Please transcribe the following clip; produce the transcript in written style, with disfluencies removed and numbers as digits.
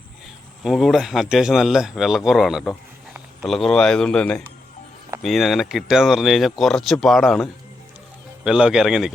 നമുക്കിവിടെ അത്യാവശ്യം നല്ല വെള്ളക്കുറവാണ് കേട്ടോ. വെള്ളക്കുറവായതുകൊണ്ട് തന്നെ മീൻ അങ്ങനെ കിട്ടുകയെന്ന് പറഞ്ഞു കഴിഞ്ഞാൽ കുറച്ച് പാടാണ്. വെള്ളമൊക്കെ ഇറങ്ങി നിൽക്കും.